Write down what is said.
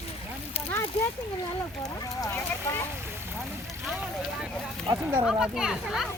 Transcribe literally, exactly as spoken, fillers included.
అసలు.